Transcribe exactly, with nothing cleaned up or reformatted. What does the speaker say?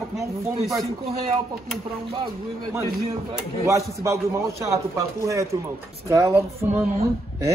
Com uma fome, Não tem cinco real pra comprar um bagulho, vai Mano, ter dinheiro pra quê? Eu acho esse bagulho mal chato, papo reto, irmão. Os caras logo fumando um. É.